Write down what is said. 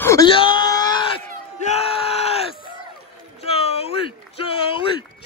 Yes! Yes! Joey! Joey!